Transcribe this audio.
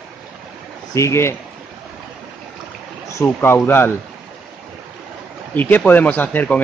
Sigue su caudal. ¿Y qué podemos hacer con